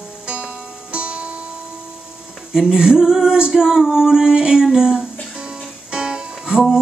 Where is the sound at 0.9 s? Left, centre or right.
Right.